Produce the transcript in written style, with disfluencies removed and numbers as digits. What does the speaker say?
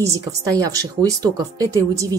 Физиков, стоявших у истоков этой удивительной